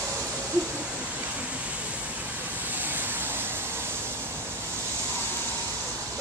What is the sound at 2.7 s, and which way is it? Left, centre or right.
Vehicle, right.